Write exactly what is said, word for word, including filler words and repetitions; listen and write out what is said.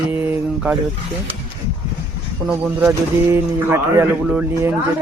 কাজ হচ্ছে। কোনো বন্ধুরা যদি নিজের ম্যাটেরিয়ালগুলো নিয়ে নিজের।